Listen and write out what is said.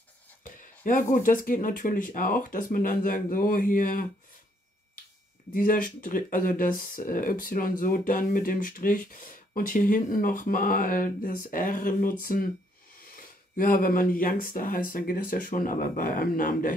Ja gut, das geht natürlich auch, dass man dann sagt, so hier dieser Strich, also das Y so dann mit dem Strich und hier hinten nochmal das R nutzen. Ja, wenn man Youngster heißt, dann geht das ja schon, aber bei einem Namen, der